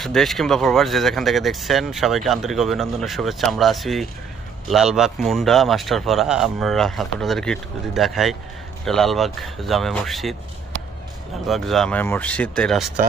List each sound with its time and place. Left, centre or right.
0.0 s speech: centre
11.4 s speech: centre